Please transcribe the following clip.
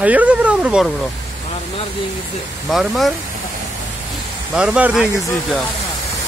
Qayerda mramor bor buni? Marmar dengizi. Marmar? Marmar dengizi ekan.